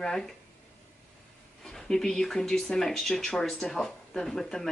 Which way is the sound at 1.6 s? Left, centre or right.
Centre.